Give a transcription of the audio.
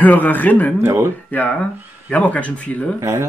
Hörerinnen. Jawohl. Ja, wir haben auch ganz schön viele. Ja.